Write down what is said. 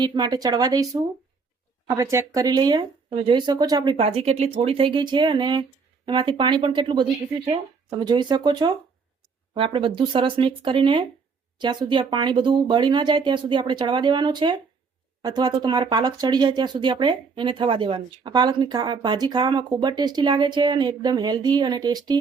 Minute માટે ચડવા દઈશું. આપણે ચેક કરી લઈએ. તમે જોઈ શકો છો, આપણી ભાજી કેટલી થોડી થઈ ગઈ છે અને એમાંથી પાણી પણ કેટલું બધું છૂટ્યું છે, તમે જોઈ શકો છો. હવે આપણે બધું સરસ મિક્સ કરીને જ્યાં સુધી આ પાણી બધું બળી ના જાય ત્યાં સુધી આપણે ચડવા દેવાનો છે, અથવા તો તમારે પાલક ચડી જાય ત્યાં સુધી આપણે એને થવા દેવાનું છે. આ પાલકની ભાજી ખાવામાં ખૂબ જ ટેસ્ટી લાગે છે અને એકદમ હેલ્ધી અને ટેસ્ટી.